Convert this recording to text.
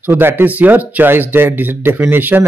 So that is your choice definition.